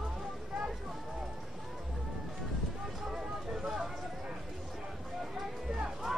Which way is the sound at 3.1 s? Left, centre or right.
Centre.